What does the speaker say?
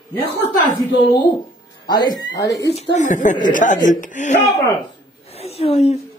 Ne chotá si dolu? Ale idź tam. Kadzik. Jaj.